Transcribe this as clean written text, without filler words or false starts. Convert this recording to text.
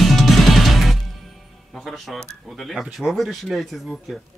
Ну хорошо, удалить. А почему вы решили эти звуки?